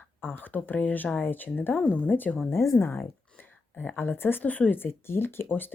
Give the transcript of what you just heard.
А хто приїжджає чи недавно, вони цього не знають. Але це стосується тільки ось.